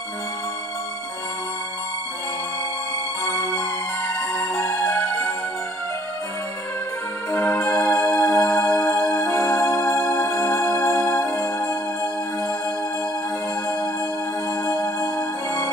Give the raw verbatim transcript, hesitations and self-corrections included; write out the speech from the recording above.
(no speech)